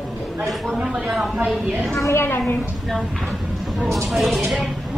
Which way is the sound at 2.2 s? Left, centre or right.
Left.